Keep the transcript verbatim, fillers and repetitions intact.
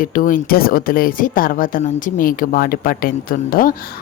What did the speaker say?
Two inches వదిలేసి తర్వాత నుంచి మీకు బాడీ పార్ట్ ఎంత ఉందో.